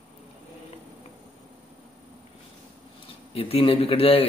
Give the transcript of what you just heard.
ये 3 AB cut जाएगा।